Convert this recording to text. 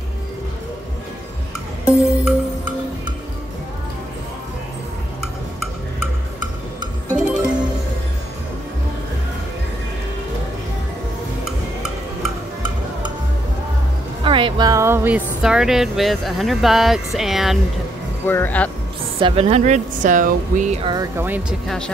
All right, well, we started with 100 bucks and we're up 700, so we are going to cash